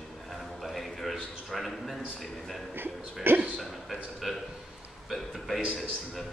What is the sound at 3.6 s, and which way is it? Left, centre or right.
A man's voice, centre.